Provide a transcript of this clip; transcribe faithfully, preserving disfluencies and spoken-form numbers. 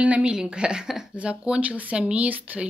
Миленькая. Закончился мист.